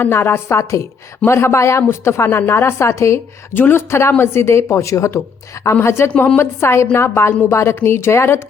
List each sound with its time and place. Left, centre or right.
0.0 s a woman's voice: left
3.5 s a woman's voice: left
6.1 s a woman's voice: left
6.4 s a woman's voice: left